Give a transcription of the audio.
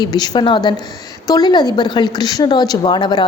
விஸ்வநாதன், தொழிலதிபர்கள் கிருஷ்ணராஜ் வானவராஜ்.